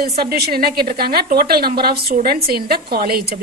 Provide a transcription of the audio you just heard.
Subdivision என்ன கேட்டிருக்காங்க? Total number of students in the college.